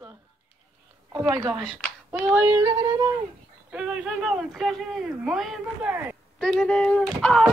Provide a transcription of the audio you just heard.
Oh my gosh. Wait, wait, no, no, no. There's like $10 cashing in, money in the bank. Oh.